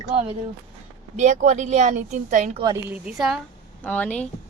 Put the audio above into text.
અમે તો બે કોરી લેવાની હતી ને ત્રણ કોરી લીધી છે. અને.